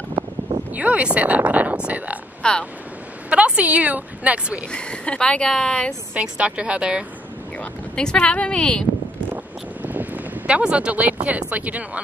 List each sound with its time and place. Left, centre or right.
0.7 s speech: right
2.4 s speech: centre
3.3 s a woman's voice: right
4.6 s speech: centre
6.1 s speech: right
7.5 s speech: centre
9.3 s a sound: right
10.5 s speech: centre